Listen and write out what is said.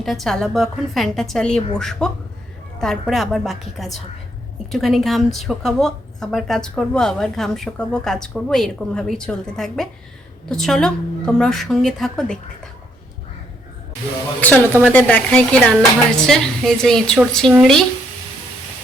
এটা চালাবো এখন, ফ্যানটা চালিয়ে বসবো, তারপরে আবার বাকি কাজ হবে। একটুখানি ঘাম শোকাবো, আবার কাজ করব, আবার ঘাম শোকাবো, কাজ করব, এরকমভাবেই চলতে থাকবে। তো চলো তোমরাও সঙ্গে থাকো, দেখতে থাকো। চলো তোমাদের দেখাই কি রান্না হয়েছে। এই যে এঁচোড় চিংড়ি।